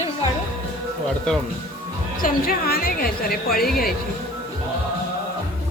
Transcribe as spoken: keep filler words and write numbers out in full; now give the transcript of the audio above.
वाढू. वाढतो. चमचा हा नाही घ्यायचा रे, पळी घ्यायची.